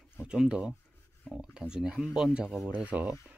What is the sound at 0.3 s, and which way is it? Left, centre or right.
Speech, centre.